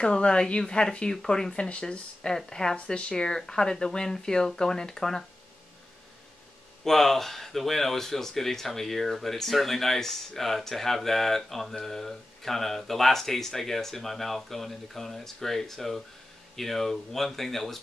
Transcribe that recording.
You've had a few podium finishes at halves this year. How did the win feel going into Kona? Well, the win always feels good any time of year, but it's certainly nice to have that on the kind of the last taste, I guess, in my mouth going into Kona. It's great. So, you know, one thing that was